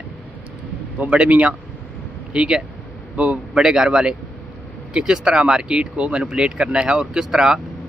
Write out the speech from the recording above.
वो बड़े मियाँ, ठीक है, वो बड़े घर वाले, कि किस तरह मार्केट को मैनिपुलेट करना है और किस तरह।